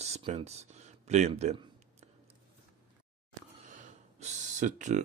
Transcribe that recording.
Participants playing them. Cette